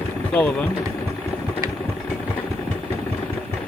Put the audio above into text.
Sullivan.